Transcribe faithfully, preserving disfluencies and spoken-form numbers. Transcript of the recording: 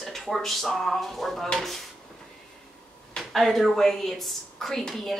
A torch song, or both. Either way, it's creepy and